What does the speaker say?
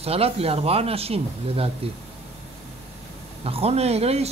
סלט לארבעה אנשים לדעתי. נכון, גרייס?